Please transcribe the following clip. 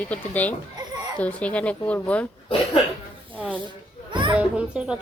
করতে দেয়, তো সেখানে করব। আর হোমসের কথা।